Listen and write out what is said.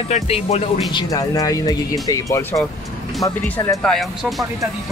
Center table na original na yung nagiging table. So, mabilisan lang tayo. So, pakita dito.